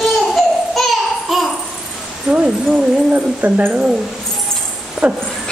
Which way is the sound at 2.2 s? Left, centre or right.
Centre.